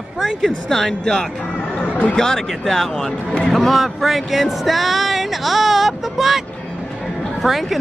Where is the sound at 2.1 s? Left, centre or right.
Centre.